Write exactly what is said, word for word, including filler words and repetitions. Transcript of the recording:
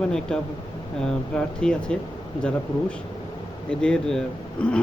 একটা প্রার্থী আছে যারা পুরুষ, এদের।